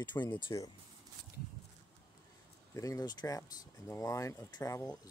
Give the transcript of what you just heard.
Between the two. Getting those traps and the line of travel is.